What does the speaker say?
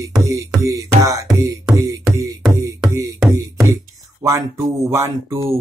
ঘে ঘে ধা ঘে ঘে ঘে ঘে ঘে ঘে ঘে 1 2 1 2।